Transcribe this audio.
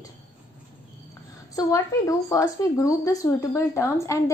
So what we do first, we group the suitable terms and